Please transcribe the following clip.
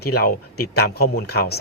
ที่เราติดตามข้อมูลข่าว